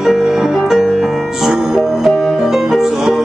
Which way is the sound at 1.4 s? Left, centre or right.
Centre.